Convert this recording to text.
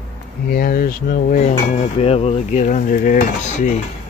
Yeah, there's no way I'm going to be able to get under there and see.